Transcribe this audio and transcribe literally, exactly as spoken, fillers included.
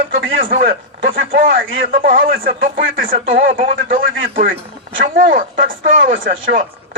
Їздили до ФІФА і намагалися добитися того, аби вони дали відповідь. Чому так сталося, що